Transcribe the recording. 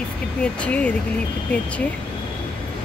Leaf कितनी अच्छी है, ये देखिए लीफ कितनी अच्छी है।